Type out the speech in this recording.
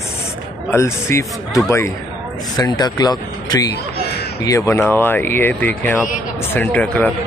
Al Seef Dubai Santa Claus tree ये बना हुआ है। ये देखें आप सेंटा क्लॉक।